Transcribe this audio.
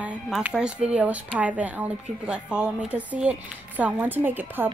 My first video was private, only people that follow me could see it. So I want to make it public.